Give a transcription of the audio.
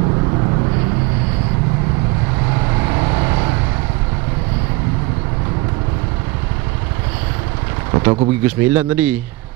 Atau aku pergi ke 9 tadi.